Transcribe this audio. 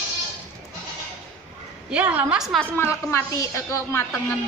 Ya lah Mas, Mas malah kematengan.